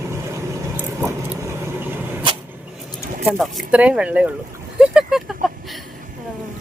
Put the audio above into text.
കണ്ടോ, ഇത്രയും വെള്ളമേ ഉള്ളൂ.